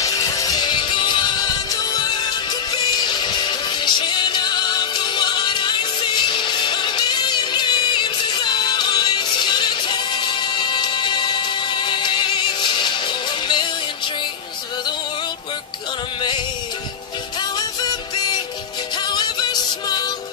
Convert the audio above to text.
I think of what the world could be, a vision of the one I see. A million dreams is all it's gonna take. Oh, a million dreams for the world we're gonna make. However big, however small.